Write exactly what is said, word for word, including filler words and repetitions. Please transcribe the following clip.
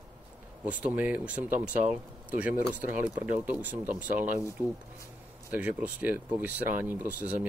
O stomii už jsem tam psal, to, že mi roztrhali prdel, to už jsem tam psal na YouTube, takže prostě po vysrání prostě země.